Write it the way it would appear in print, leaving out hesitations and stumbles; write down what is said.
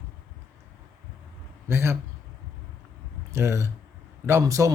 นะครับ ด้อมส้ม